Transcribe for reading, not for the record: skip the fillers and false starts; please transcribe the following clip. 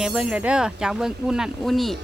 เบิ่งเด้อ เจ้าเบิ่งอู่นั่นอู่นี่